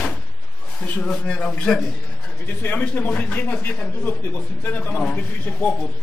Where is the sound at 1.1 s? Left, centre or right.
Centre.